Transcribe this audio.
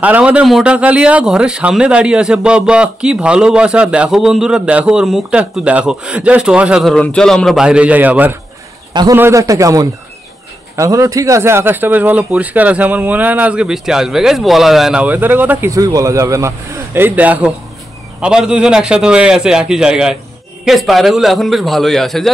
আর আমাদের মোটা কালিয়া ঘরের সামনে দাঁড়িয়ে আছে। বাবা কি ভালোবাসা, দেখো বন্ধুরা, দেখো ওর মুখটা একটু দেখো, জাস্ট অসাধারণ। চলো আমরা বাইরে যাই আবার। এখন ওয়েদারটা কেমন? এখনো ঠিক আছে, আকাশটা বেশ ভালো পরিষ্কার আছে। আমার মনে হয় না আজকে বৃষ্টি আসবে গাইস, বলা যায় না, ওয়েদারের কথা কিছুই বলা যাবে না। এই দেখো আবার দুজন একসাথে হয়ে গেছে একই জায়গায়। গাইস পায়রাগুলো এখন বেশ ভালোই আছে।